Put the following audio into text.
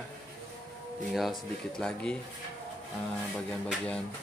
Tinggal sedikit lagi bagian-bagian.